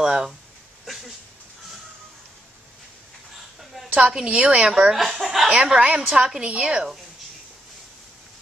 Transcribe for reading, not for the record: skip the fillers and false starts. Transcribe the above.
Talking to you, Amber. Amber, I am talking to you.